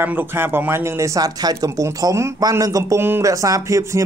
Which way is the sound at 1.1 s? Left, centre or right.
Right.